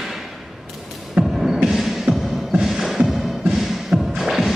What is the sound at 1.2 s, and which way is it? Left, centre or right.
Hum, centre.